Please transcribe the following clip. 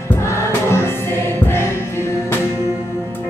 I wanna say thank you.